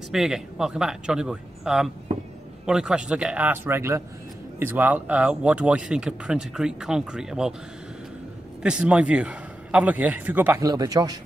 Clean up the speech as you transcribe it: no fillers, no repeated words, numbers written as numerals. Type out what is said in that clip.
It's me again. Welcome back, Johnny Boy. One of the questions I get asked regular as well, what do I think of Printercrete concrete? Well, this is my view. Have a look here. If you go back a little bit, Josh.